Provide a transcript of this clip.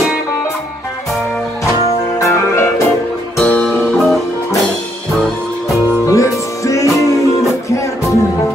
Let's see the captain.